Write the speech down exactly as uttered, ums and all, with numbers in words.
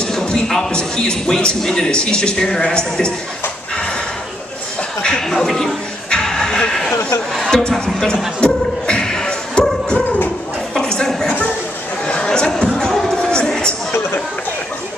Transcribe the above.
The complete opposite. He is way too into this. He's just staring at her ass like this. I'm not looking at you. Don't talk to me. Don't talk. What the fuck is that, a rapper? Is that Burko? What the fuck is that?